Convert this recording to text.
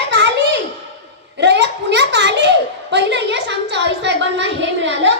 आली, रयत पुण्यात आली. पहिलं यश आमच्या आईसाहेबांना हे मिळालं.